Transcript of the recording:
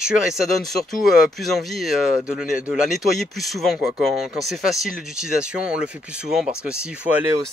Et ça donne surtout plus envie de la nettoyer plus souvent, quoi. Quand c'est facile d'utilisation, on le fait plus souvent parce que s'il faut aller au